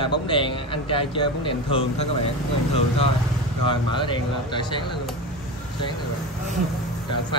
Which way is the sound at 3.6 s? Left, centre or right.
Centre.